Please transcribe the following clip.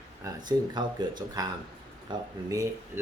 ซึ่งเขาเกิดสงครามเขานี้